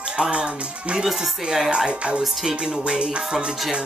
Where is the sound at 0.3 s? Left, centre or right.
Right.